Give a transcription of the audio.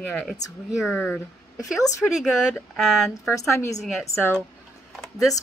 It's weird. It feels pretty good, and first time using it, so this